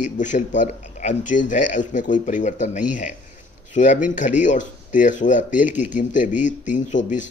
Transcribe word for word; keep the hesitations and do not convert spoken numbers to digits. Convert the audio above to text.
Bushel पर unchange है, उसमें कोई परिवर्तन नहीं है। सोयाबीन खली और ते, सोया तेल की कीमतें भी तीन सौ बीस।